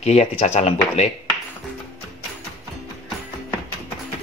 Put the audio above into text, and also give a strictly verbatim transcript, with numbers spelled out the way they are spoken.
Iki ya dicacah lembut, Lek.